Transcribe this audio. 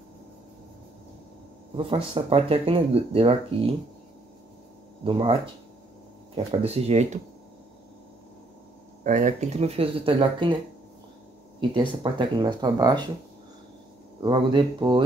Vou fazer essa parte aqui, né, dele aqui, do mate, que vai ficar desse jeito. Aí aqui também fiz o detalhe aqui, né? Que tem essa parte aqui mais pra baixo. Logo depois.